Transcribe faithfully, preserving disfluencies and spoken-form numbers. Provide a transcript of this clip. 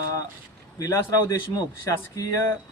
विलासराव देशमुख शासकीय.